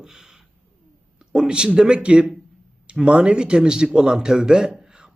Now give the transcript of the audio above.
Onun için demek ki manevi temizlik olan tevbe,